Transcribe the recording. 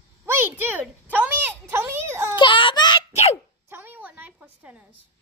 Wait, dude, tell me what 9 plus 10 is.